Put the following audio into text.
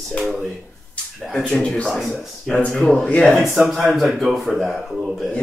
Necessarily an That's actual interesting. process. You know what I mean? That's cool. Yeah. I think sometimes I go for that a little bit.